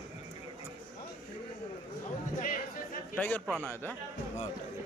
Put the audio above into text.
Tiger ಪ್ರಾಣ ಇದೆ.